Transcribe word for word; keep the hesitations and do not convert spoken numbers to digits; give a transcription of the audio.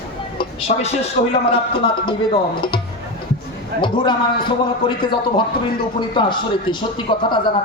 সবিশেষ রহিল আমার আত্মনাথ নিবেদন। মধুর রামায়ণ শ্রবণ করিতে যত ভক্তবৃন্দ উপনীত আসরিতে, সত্যি কথাটা জানা।